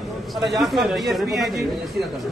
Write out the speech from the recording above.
अल्लाह यार साहब DSP हैं जी।